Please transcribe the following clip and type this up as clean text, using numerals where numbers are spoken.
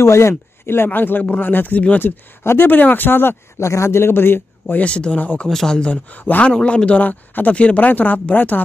Waayaan ilaa macalinka laga burna. Ani kadib United haddii badiyaan waa ka soo hadla, laakiin haddii laga badiyo waa yeesi doonaa oo kama soo hadli doono. Waxaana u laqmi doonaa hadda fiir Brighton.